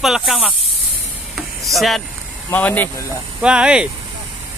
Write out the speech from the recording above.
Balakang, Bang. Sehat, Mak Wandi. Alhamdulillah. Wah, hei.